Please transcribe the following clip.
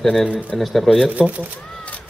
En este proyecto.